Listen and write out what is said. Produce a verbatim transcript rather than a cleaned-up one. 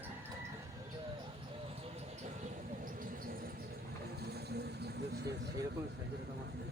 সেরকম সাইজের একটা মাছ।